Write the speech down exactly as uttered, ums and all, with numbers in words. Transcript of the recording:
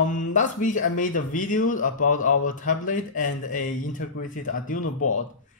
Um, last week I made a video about our tablet and a integrated Arduino board.